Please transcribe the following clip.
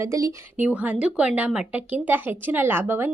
ನೀವು ಅಂದುಕೊಂಡ ಮಟ್ಟಕ್ಕಿಂತ ಹೆಚ್ಚಿನ ಲಾಭವನ್ನು.